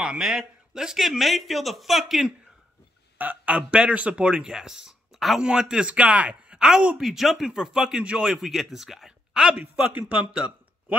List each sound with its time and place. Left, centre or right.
0.2 s a man's voice: centre
3.2 s speech: right; by 5.4 s centre
5.4 s speech: centre
5.9 s speech: right
7.0 s speech: centre
9.4 s speech: right